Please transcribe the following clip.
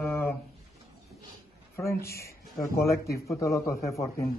French collective put a lot of effort in.